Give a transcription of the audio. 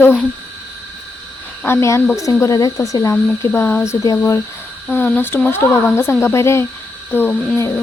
তো আমি আনবক্সিং করে দেখতেছিলাম কিবা যদি আবার নষ্ট মষ্ট বা ভাঙ্গা সাঙ্গা বাইরে তো।